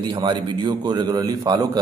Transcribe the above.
यदि हमारी वीडियो को रेगुलरली फॉलो कर।